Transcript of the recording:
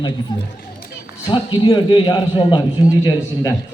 Gidiyor. Sa'd gidiyor diyor ya Resulallah, üzüntü içerisinde.